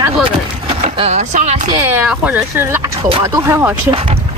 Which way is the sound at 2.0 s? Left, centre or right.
Centre.